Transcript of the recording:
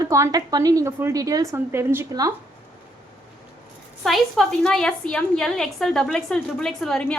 Contact பண்ணி நீங்கள் full details வந்து தெரிஞ்சுக்கலாம். சைஸ் பார்த்தீங்கன்னா S, M, L, XL, double XL, triple XL வரையுமே.